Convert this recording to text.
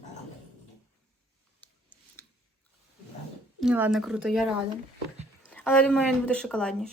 Ну ладно, круто, я рада. Але я думаю, він буде шоколадніший.